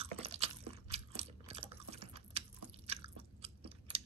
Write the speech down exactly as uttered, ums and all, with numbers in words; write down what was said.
(no speech)